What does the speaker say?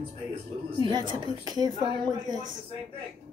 You have to be careful with this.